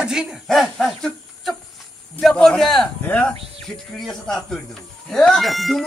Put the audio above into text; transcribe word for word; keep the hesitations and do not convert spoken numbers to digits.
जी ने हे हे चुप चुप देबो ने। हे फिटकरी से हाथ तोड़ देबो। हे। दुनू।